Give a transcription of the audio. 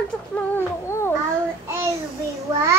Sakit ng ulo ko. Hello everyone.